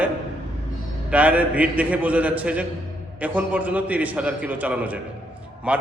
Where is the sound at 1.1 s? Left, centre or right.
Centre.